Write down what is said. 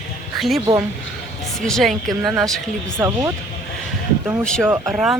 Хлібом свіженьким на наш хлібзавод, тому що рано.